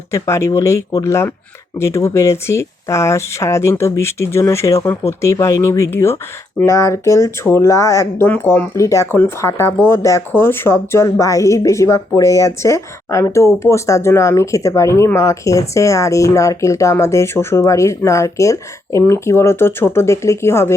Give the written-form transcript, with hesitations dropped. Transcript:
করতে পারি বলেই করলাম, যেটুকু পেরেছি। তা সারাদিন তো বৃষ্টির জন্য সেরকম করতেই পারিনি ভিডিও। নারকেল ছোলা একদম কমপ্লিট, এখন ফাটাবো। দেখো সব জল বাইরেই বেশিরভাগ পড়ে গেছে। আমি তো উপোস, তার জন্য আমি খেতে পারিনি, মা খেয়েছে। আর এই নারকেলটা আমাদের শ্বশুরবাড়ির নারকেল। এমনি কি বলতো, ছোট দেখলে কি হবে।